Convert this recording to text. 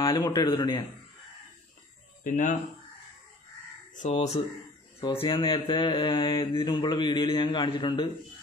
4 മുട്ട എടുത്തിട്ടുണ്ട് ഞാൻ. പിന്നെ സോസ് ഞാൻ നേരത്തെ ഇതിനു മുമ്പുള്ള വീഡിയോയിൽ ഞാൻ കാണിച്ചിട്ടുണ്ട്.